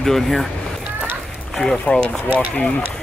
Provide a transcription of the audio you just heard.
Doing here? If you have problems walking.